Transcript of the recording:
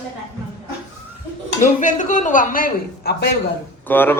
నువ్వెందుకు? నువ్వు అమ్మాయివి, అబ్బాయివి కాదు. కూర.